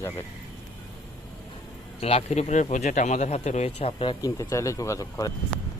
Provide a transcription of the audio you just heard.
যাবেন। লাখের উপরের প্রজেক্ট আমাদের হাতে রয়েছে, আপনারা কিনতে চাইলে যোগাযোগ করেন।